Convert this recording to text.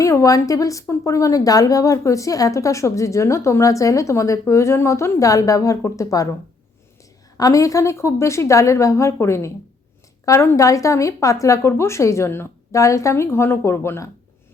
আমি 1 table spoon পরিমাণে ডাল ব্যবহার করেছি এতটা সবজির জন্য। তোমরা চাইলে তোমাদের প্রয়োজন মতন ডাল ব্যবহার করতে পারো। আমি এখানে খুব বেশি ডালের ব্যবহার করিনি, কারণ ডালটা আমি পাতলা করব সেই জন্য ডালটা আমি ঘন করব না।